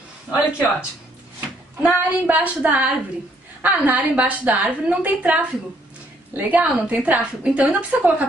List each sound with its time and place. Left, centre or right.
0.3 s a woman's voice: centre